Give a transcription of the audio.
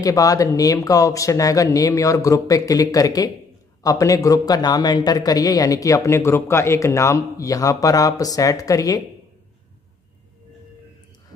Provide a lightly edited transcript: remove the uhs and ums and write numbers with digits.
के बाद नेम का ऑप्शन आएगा, name your group पे क्लिक करके अपने ग्रुप का नाम एंटर करिए, यानी कि अपने ग्रुप का एक नाम यहाँ पर आप सेट करिए।